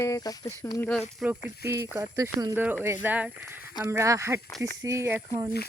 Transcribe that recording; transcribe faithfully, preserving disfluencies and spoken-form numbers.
কত সুন্দর প্রকৃতি, কত সুন্দর ওয়েদার। আমরা হাঁটতেছি এখন।